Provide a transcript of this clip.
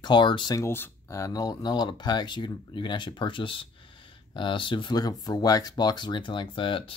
Card singles, not a lot of packs you can actually purchase. So if you're looking for wax boxes or anything like that,